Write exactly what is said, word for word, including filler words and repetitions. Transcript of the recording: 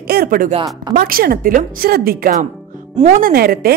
ഏർപ്പെടുക. ഭക്ഷണത്തിലും ശ്രദ്ധിക്കാം. മൂന്ന് നേരത്തെ.